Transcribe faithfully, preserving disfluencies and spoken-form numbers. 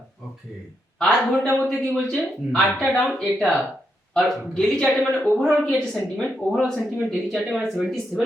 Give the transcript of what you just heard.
ওকে আধ ঘন্টার মধ্যে কি বলছে? হুম। আটটা ডাউন, একটা আপ। আর Okay. Daily চার্টে মানে ওভারঅল কি আছে sentiment? Overall sentiment daily চার্টে মানে সেভেন্টি সেভেন।